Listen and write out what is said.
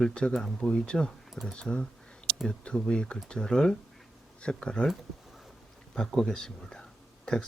글자가 안 보이죠? 그래서 유튜브의 글자를 색깔을 바꾸겠습니다.